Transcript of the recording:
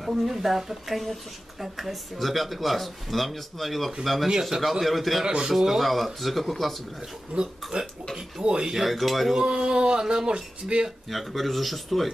Помню, да, под конец уже так красиво. За пятый класс. Она меня остановила, когда она сыграл Нет, так первые три аккорда, хорошо. сказала: ты за какой класс играешь? Ну, ой, Я ей говорю. О, она может тебе. Я говорю, за шестой.